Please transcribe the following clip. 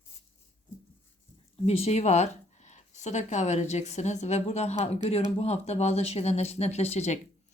Bir şey var. Sadaka vereceksiniz ve burada görüyorum bu hafta bazı şeyler netleşecek.